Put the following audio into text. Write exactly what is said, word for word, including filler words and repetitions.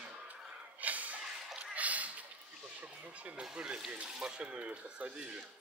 Типа, чтобы мужчины были, говорит, в машину ее посадили.